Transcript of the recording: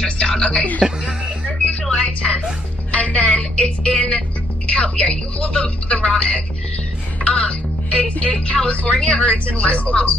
Down. Okay. You have the interview July 10th, and then it's in yeah, you hold the raw egg. It's in California or it's in West Palm.